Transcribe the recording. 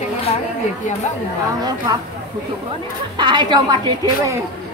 Ngewangi nggih piyambak nggih. Ah, bab bojo kula niku. Ayo padhe dhewe.